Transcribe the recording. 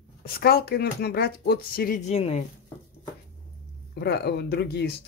Скалкой нужно брать от середины в другие стороны.